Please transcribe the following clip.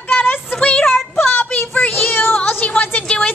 Got a sweetheart puppy for you. All she wants to do is